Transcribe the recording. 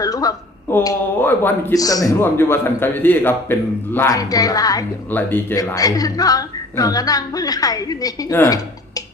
ร่วม โอ้ยบ่ทันคิดแต่ในร่วมอยู่ว่าซั่นครับ วิธีครับเป็นล้าน ดีใจหลาย ละดีใจหลาย น้องก็นั่งเบิ่งไห้อยู่นี่ เออ